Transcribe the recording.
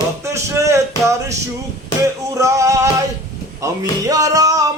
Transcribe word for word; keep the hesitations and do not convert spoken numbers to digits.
তাতে সে তার সুখকে উড়ায়। আমি আর।